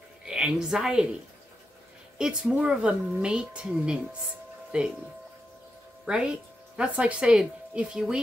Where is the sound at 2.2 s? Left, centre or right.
Centre.